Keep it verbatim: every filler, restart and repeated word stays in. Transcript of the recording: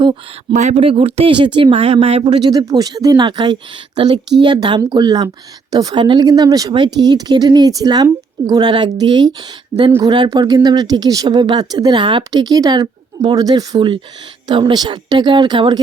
মায়াপুরে ঘুরতে এসেছি, মায়া মায়াপুরে যদি প্রসাদই না খাই তাহলে কী আর ধাম করলাম। তো ফাইনালি কিন্তু আমরা সবাই টিকিট কেটে নিয়েছিলাম ঘোরার আগ দিয়েই। দেন ঘোরার পর কিন্তু আমরা টিকিট সবাই বাচ্চাদের হাফ টিকিট আর বড়দের ফুল। তো আমরা ষাট টাকার খাবার।